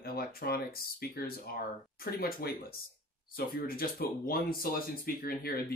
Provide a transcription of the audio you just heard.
Electronics speakers are pretty much weightless. So if you were to just put one Celestion speaker in here, it'd be